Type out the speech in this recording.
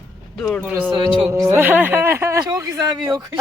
Durdu. Burası çok güzel. Çok güzel bir yokuş.